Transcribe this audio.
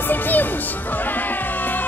Conseguimos!